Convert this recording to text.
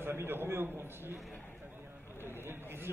Famille de Roméo Conti, qui a gagné le prix.